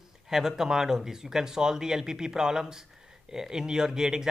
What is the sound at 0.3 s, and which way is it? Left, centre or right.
Speech, centre.